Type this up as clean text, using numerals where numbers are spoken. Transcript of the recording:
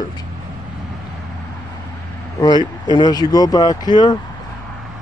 Right, and as you go back here,